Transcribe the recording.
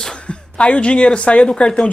Aí o dinheiro saía do cartão.